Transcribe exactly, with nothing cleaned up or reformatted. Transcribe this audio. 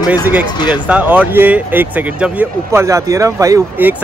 Amazing experience था। और ये एक सेकंड, जब ये ऊपर जाती है ना भाई, एक।